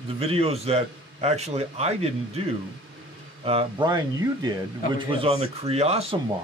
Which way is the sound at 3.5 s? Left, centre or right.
Right.